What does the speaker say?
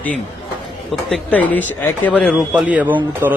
ডিম। প্রত্যেকটা ইলিশ একেবারে রূপালী এবং তর।